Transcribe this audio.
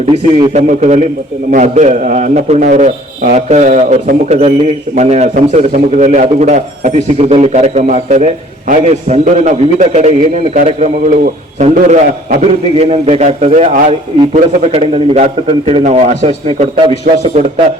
DC ಸಮ್ಮುಖದಲ್ಲಿ ಮತ್ತು ನಮ್ಮ ಅನ್ನಪೂರ್ಣ ಅವರ ಅಕ್ಕ ಅವರ ಸಮ್ಮುಖದಲ್ಲಿ, ಮಾನ್ಯ ಸಂಸದರ ಸಮ್ಮುಖದಲ್ಲಿ ಅದು ಕೂಡ ಅತಿ ಶೀಘ್ರದಲ್ಲಿ ಕಾರ್ಯಕ್ರಮ ಆಗ್ತದೆ. ಹಾಗೆ ಸಂಡೂರಿನ ವಿವಿಧ ಕಡೆ ಏನೇನು ಕಾರ್ಯಕ್ರಮಗಳು ಸಂಡೂರ ಅಭಿವೃದ್ಧಿಗೆ ಏನೇನು ಬೇಕಾಗ್ತದೆ, ಈ ಪುರಸಭೆ ಕಡೆಯಿಂದ ನಿಮಗೆ ಆಗ್ತದೆ ಅಂತೇಳಿ ನಾವು ಆಶ್ವಾಸನೆ ಕೊಡ್ತಾ, ವಿಶ್ವಾಸ ಕೊಡ್ತಾ.